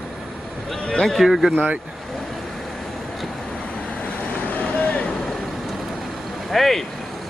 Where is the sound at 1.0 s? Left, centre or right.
Centre.